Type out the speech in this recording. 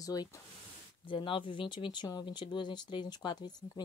18, 19, 20, 21, 22, 23, 24, 25,